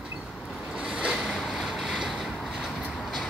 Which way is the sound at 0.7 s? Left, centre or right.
Centre.